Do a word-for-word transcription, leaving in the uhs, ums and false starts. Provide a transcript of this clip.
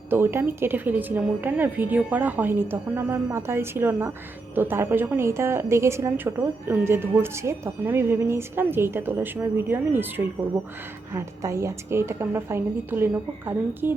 তো ওইটা আমি কেটে ফেলেছিলাম, ওইটা না ভিডিও করা হয়নি, তখন আমার মাথায় ছিল না। তো তারপর যখন এইটা দেখেছিলাম ছোটো যে ধরছে, তখন আমি ভেবে নিয়েছিলাম যে এইটা তোলার সময় ভিডিও আমি নিশ্চয়ই করব। আর তাই আজকে এটাকে আমরা ফাইনালি তুলে নেবো, কারণ কি।